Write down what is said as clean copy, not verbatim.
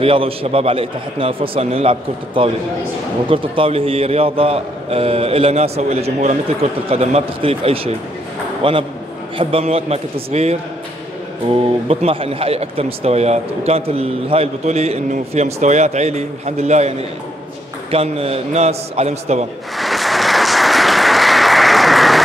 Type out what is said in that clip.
الرياضة والشباب على إتاحتنا الفرصة أن نلعب كرة الطاولة، وكرة الطاولة هي رياضة إلى ناسها وإلى جمهورها مثل كرة القدم، ما بتختلف أي شيء. وأنا بحبها من وقت ما كنت صغير وبطمح إني أحقق أكثر مستويات، وكانت هاي البطولة إنه فيها مستويات عالية والحمد لله، يعني كان الناس على مستوى.